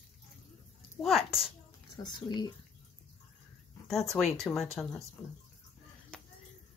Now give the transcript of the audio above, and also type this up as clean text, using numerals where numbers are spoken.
What? So sweet. That's way too much on this one.